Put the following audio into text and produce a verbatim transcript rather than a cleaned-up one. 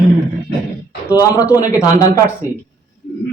তো আমরা তো অনেকে ধান টান কাটছি।